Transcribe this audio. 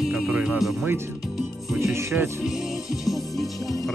Которые надо мыть, вычищать.